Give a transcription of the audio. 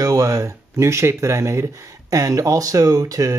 Show a new shape that I made, and also to